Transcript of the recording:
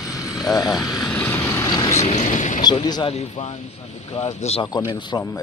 You see. So these are the vans and the cars. These are coming from.